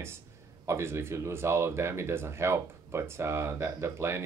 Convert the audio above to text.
Obviously, if you lose all of them, it doesn't help. But the plan.